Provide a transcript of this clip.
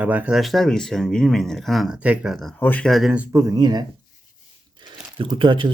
Merhaba arkadaşlar, Bilgisayarın Bilinmeyenleri kanalına tekrardan hoş geldiniz. Bugün yine bir kutu açılışı.